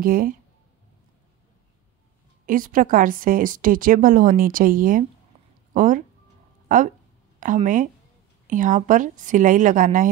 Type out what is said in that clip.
इस प्रकार से स्ट्रेचेबल होनी चाहिए। और अब हमें यहाँ पर सिलाई लगाना है।